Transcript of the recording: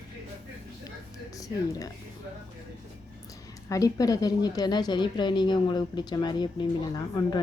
செய்கிறேன். அடிப்படை தெரிஞ்சிட்டேன்னா சரி, அப்புறம் நீங்கள் உங்களுக்கு பிடிச்ச மாதிரி எப்படி பின்னலாம். ஒன்று.